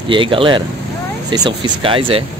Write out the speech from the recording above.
E aí, galera? Vocês são fiscais, é?